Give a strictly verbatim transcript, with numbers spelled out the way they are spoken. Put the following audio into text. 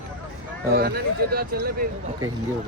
Okay, Hindi हो.